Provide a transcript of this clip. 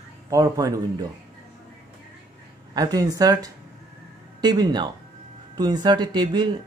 PowerPoint window. I have to insert table now. To insert a table,